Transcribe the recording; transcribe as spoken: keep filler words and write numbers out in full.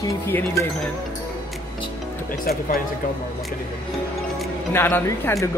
P V P any day, man. Except if I enter God mode like anything. Nah, no, you can't do.